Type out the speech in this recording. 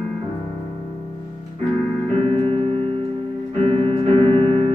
(no speech)